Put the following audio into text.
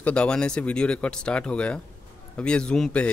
इसको दबाने से video record start हो गया। अब ये जूम पे है।